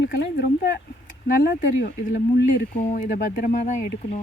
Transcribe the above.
உங்களுக்கெல்லாம் இது ரொம்ப நல்லா தெரியும். இதில் முள் இருக்கும், இதை பத்திரமா தான் எடுக்கணும்.